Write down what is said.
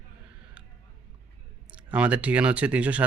আমাদের ঠিকানা হচ্ছে 307।